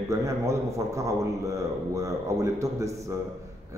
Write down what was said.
جميع المواد المفرقعة أو اللي بتحدث.